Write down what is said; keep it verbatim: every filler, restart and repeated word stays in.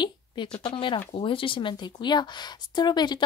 밀크 떡메라고 해주시면 되고요. 스트로베리.